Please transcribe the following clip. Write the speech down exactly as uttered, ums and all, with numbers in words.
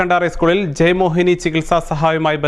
കണ്ടാറ സ്കൂളിൽ ജയമോഹിനി ചികിത്സാ സഹായവുമായി.